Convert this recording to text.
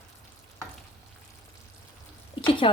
2